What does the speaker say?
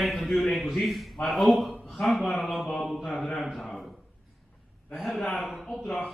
Natuur inclusief, maar ook gangbare landbouw moet daar de ruimte houden. We hebben daar ook een opdracht.